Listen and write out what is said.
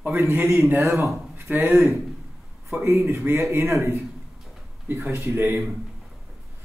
Og ved den hellige nadver stadig forenes mere inderligt i Kristi legeme.